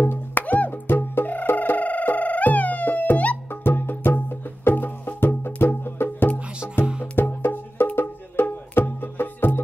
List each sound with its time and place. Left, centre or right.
0.1 s music: left
3.6 s music: left
7.4 s music: left